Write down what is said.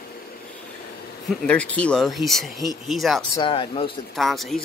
There's Kilo. He's outside most of the time, so he's